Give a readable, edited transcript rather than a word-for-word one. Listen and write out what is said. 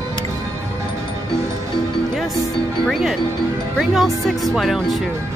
Yes, bring it. Bring all six, why don't you?